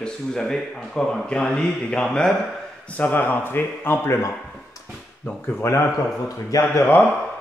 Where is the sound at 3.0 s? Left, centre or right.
Left.